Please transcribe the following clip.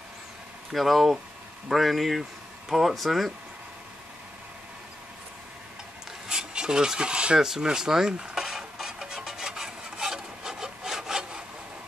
Got all brand new parts in it. So let's get to testing this thing.